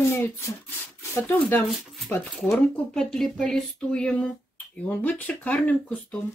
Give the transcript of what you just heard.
Потом дам подкормку по листу ему, и он будет шикарным кустом.